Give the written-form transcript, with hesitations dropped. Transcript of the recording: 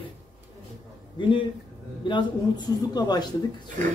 Günü biraz umutsuzlukla başladık.